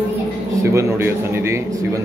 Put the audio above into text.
சிவனுடைய சந்நிதி, சிவன்.